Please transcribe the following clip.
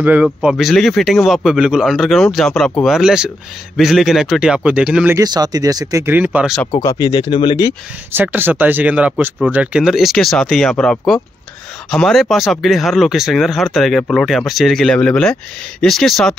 बिजली की फिटिंग है वो आपको बिल्कुल अंडरग्राउंड, जहाँ पर आपको वायरलेस बिजली कनेक्टिविटी आपको देखने मिलेगी। साथ ही देख सकते हैं ग्रीन पार्क्स आपको काफ़ी देखने मिलेगी सेक्टर 27 के अंदर आपको इस प्रोजेक्ट के अंदर। इसके साथ ही यहाँ पर आपको हमारे पास आपके लिए हर लोकेशन के अंदर हर तरह के प्लॉट यहाँ पर सेल के लिए अवेलेबल है। इसके साथ।